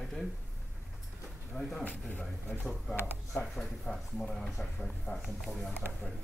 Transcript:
They do? They don't, do they? They talk about saturated fats, monounsaturated fats and polyunsaturated.